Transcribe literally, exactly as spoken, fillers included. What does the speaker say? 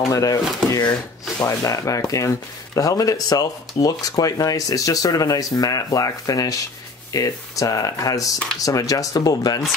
Helmet out here, slide that back in. The helmet itself looks quite nice. It's just sort of a nice matte black finish. It uh, has some adjustable vents.